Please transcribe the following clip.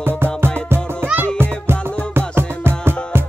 আমায় দরদ দিয়ে ভালোবাসে না।